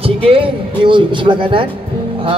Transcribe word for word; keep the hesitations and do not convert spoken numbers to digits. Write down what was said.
Singgih di sebelah kanan.